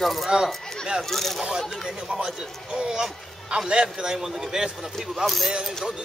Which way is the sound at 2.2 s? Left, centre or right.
Centre.